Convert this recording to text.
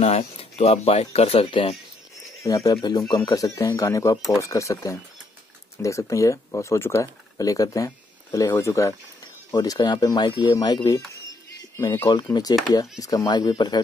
है तो आप बाय कर सकते हैं। तो यहाँ पे आप वॉल्यूम कम कर सकते हैं, गाने को आप पॉज कर सकते हैं। देख सकते हैं ये पॉज हो चुका है, प्ले करते हैं, प्ले हो चुका है। और इसका यहाँ पे माइक, ये माइक भी मैंने कॉल में चेक किया, इसका माइक भी परफेक्ट।